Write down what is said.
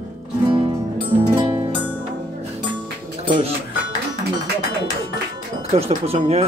Ktoś to pociągnie?